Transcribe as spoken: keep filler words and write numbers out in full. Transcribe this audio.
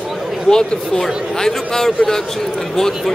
Water for hydropower production and water for